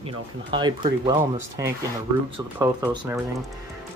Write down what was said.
You know, can hide pretty well in this tank in the roots of the pothos and everything.